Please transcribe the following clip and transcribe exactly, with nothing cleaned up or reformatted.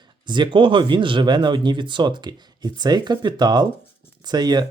з якого він живе на одні відсотки. І цей капітал, це є.